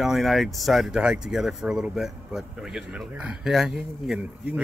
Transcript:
Dolly and I decided to hike together for a little bit, but Can we get in the middle here? Yeah, you can.